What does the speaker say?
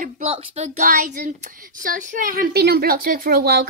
Bloxburg, guys, and so sorry I haven't been on Bloxburg for a while.